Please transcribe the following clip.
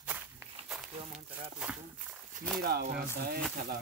Aquí vamos a enterrar a Pimpón. Mira, vos, hasta esa la.